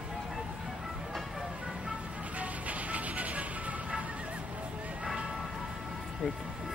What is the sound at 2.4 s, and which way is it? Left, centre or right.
Music, right.